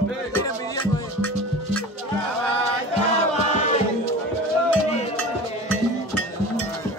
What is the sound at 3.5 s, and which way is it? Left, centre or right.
Choir, left.